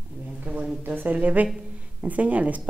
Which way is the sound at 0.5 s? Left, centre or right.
Right.